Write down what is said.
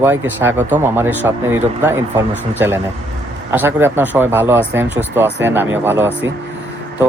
সবাইকে স্বাগতম আমার এই স্বপ্নের ইউরোপ দা ইনফরমেশন চ্যানেলে। আশা করি আপনারা সবাই ভালো আছেন, সুস্থ আছেন, আমিও ভালো আছি। তো